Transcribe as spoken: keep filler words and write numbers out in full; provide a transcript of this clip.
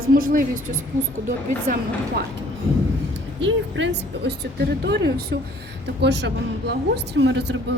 З можливістю спуску до підземного паркінгу. І, в принципі, ось цю територію всю також робимо благоустрій. Ми розробили.